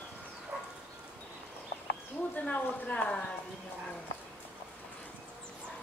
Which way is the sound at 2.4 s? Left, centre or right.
Left.